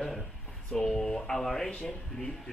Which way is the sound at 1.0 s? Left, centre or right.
Left.